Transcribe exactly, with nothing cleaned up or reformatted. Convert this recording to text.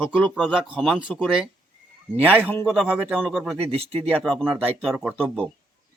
সকলো প্ৰজাক সমান চকুৰে ন্যায়সংগতভাৱে তেওঁলোকৰ প্ৰতি দৃষ্টি দিয়াটো আপোনাৰ দায়িত্ব আৰু কৰ্তব্য।